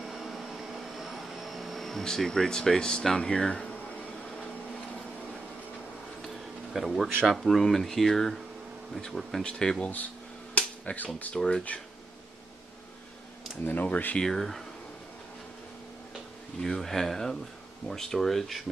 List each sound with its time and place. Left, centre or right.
0.0 s vacuum cleaner: centre
6.2 s insect: centre
7.2 s speech: centre
10.5 s a sound: left
11.3 s speech: centre
13.7 s speech: left
14.2 s speech: centre
16.6 s speech: centre